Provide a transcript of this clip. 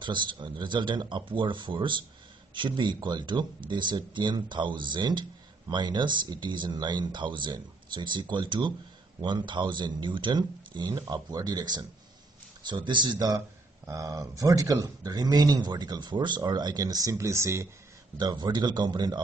thrust, resultant upward force should be equal to this 10,000 minus it is 9,000. So it's equal to 1,000 Newton in upward direction. So this is the vertical, the remaining vertical force, or I can simply say the vertical component.